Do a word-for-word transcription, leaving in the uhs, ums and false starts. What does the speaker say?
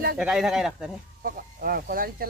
इधर काय लागतं रे? हाँ, कोदारी चल।